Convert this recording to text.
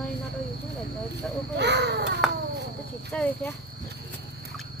No rau yus xwb, lawv txawj ua hauj lwm, twb tsis txawj thiab.